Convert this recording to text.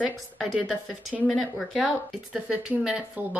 6th, I did the 15-minute workout. It's the 15-minute full